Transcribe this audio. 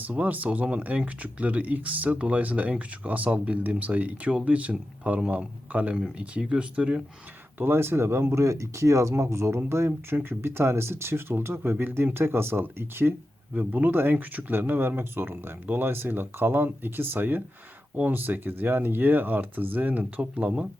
Varsa o zaman en küçükleri x ise, dolayısıyla en küçük asal bildiğim sayı 2 olduğu için parmağım, kalemim 2'yi gösteriyor. Dolayısıyla ben buraya 2 yazmak zorundayım. Çünkü bir tanesi çift olacak ve bildiğim tek asal 2 ve bunu da en küçüklerine vermek zorundayım. Dolayısıyla kalan iki sayı 18. Yani y artı z'nin toplamı.